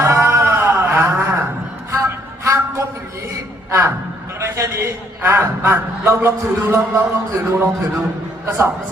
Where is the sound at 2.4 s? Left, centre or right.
Right.